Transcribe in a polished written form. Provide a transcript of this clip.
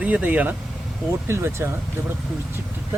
ചെറിയ തൈയാണ്, പോട്ടിൽ വെച്ചാണ് ഇതിവിടെ കുഴിച്ചിട്ടിട്ട്.